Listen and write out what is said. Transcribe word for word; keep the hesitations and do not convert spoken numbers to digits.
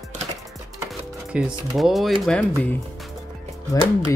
Kiss Boy Wemby. Wemby.